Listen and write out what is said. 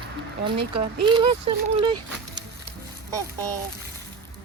On Niko, dile se mulle.